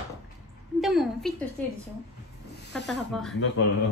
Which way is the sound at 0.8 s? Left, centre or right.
Centre.